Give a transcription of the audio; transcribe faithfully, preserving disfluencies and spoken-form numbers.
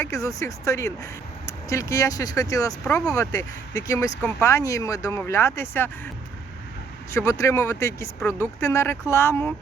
З усіх сторін. Тільки я щось хотіла спробувати з якимись компаніями домовлятися, щоб отримувати якісь продукти на рекламу.